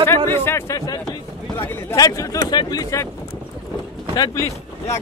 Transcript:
Side please, side, side, side please, side, side please, side, side please.